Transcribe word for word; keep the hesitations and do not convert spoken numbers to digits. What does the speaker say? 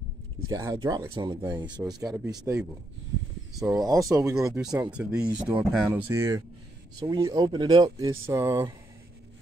It's got hydraulics on the thing, so it's gotta be stable. So also we're gonna do something to these door panels here. So when you open it up, it's uh.